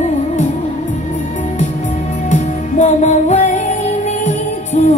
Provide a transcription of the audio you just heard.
默默为你祝。